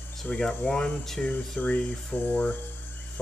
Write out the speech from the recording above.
So we got 1, 2, 3, 4,